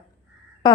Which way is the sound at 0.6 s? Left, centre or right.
Left.